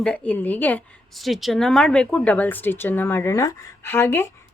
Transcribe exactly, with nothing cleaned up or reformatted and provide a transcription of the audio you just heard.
ಇಲ್ಲಿಗೆ ಸ್ಟಿಚ್ಚನ್ನು ಮಾಡಬೇಕು. ಡಬಲ್ ಸ್ಟಿಚ್ಚನ್ನು ಮಾಡೋಣ. ಹಾಗೆ.